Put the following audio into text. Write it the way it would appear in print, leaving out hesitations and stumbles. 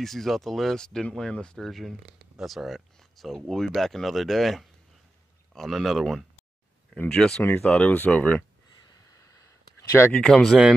Species off the list, didn't land the sturgeon. That's all right. So we'll be back another day on another one. And just when you thought it was over, Jackie comes in.